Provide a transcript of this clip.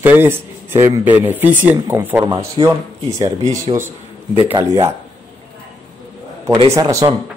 Ustedes se beneficien con formación y servicios de calidad. Por esa razón,